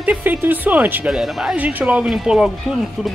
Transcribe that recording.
Ter feito isso antes, galera. Mas a gente logo limpou logo tudo, tudo.